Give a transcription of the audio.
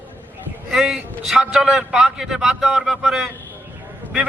এই 7 জনের পা কেটে বাদ দেওয়ার ব্যাপারে।